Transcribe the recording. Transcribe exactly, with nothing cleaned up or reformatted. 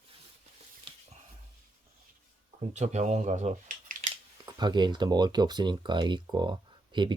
근처 병원 가서 급하게 일단 먹을 게 없으니까 애기 거 베이비.